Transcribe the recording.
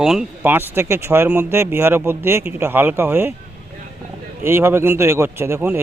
5 থেকে 6-এর মধ্যে বিহারের উপর দিয়ে কিছুটা হালকা হয়ে এইভাবে কিন্তু এগোচ্ছে। দেখুন।